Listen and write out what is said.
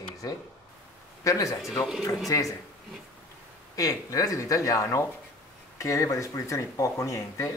Per l'esercito francese. E l'esercito italiano, che aveva a disposizione poco o niente,